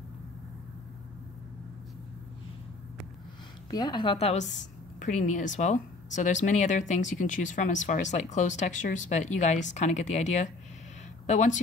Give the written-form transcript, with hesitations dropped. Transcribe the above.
But yeah, I thought that was pretty neat as well. So there's many other things you can choose from as far as like clothes textures, but you guys kind of get the idea. But once you